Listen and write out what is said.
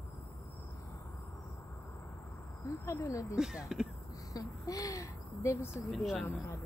M padone w deja. Depi sou videyo a m padone.